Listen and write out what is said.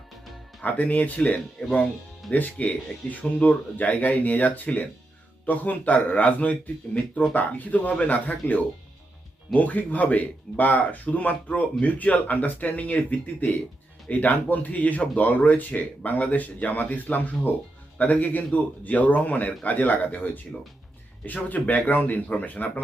হাতে নিয়েছিলেন এবং দেশকে একটি সুন্দর জায়গায় নিয়ে যাচ্ছিলেন, তখন তার রাজনৈতিক মিত্রতা লিখিতভাবে না থাকলেও মৌখিকভাবে বা শুধুমাত্র মিউচুয়াল আন্ডারস্ট্যান্ডিংয়ের ভিত্তিতে এই ডানপন্থী যেসব দল রয়েছে, বাংলাদেশ জামায়াতে ইসলাম সহ, তাদেরকে কিন্তু জিয়াউর রহমানের কাজে লাগাতে হয়েছিল। এসব হচ্ছে ব্যাকগ্রাউন্ড ইনফরমেশন। আপনারা।